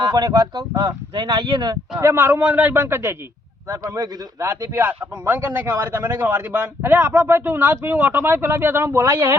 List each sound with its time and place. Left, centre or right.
0.1 s a man's voice: right
1.2 s speech: right
2.1 s speech: right
3.7 s a man's voice: right
4.4 s speech: right
4.9 s speech: right